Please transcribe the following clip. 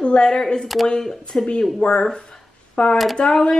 Letter is going to be worth $5.